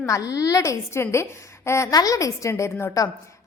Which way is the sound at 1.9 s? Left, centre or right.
Left.